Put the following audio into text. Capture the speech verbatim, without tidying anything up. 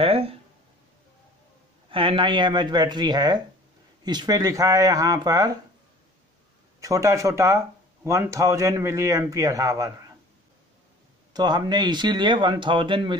है N I M H battery है। इस पे लिखा है यहाँ पर छोटा छोटा one thousand milli ampere hour, तो हमने इसीलिए वन थाउजेंड।